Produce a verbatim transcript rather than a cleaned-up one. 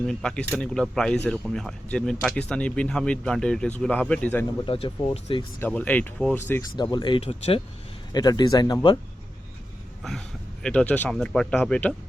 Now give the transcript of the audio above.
Genuine পাকিস্তানিগুলোর price এরকমই হয়। Genuine Pakistani বিন হামিদ ব্র্যান্ডের ড্রেসগুলো হবে। ডিজাইন নম্বরটা হচ্ছে four six double eight, four six double eight হচ্ছে এটা ডিজাইন নাম্বার। এটা হচ্ছে সামনের পার্টটা হবে এটা।